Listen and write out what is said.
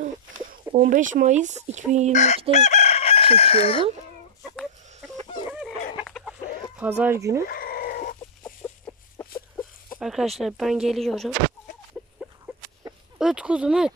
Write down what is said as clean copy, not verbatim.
15 Mayıs 2022'de çekiyorum. Pazar günü. Arkadaşlar ben geliyorum. Öt kuzum öt.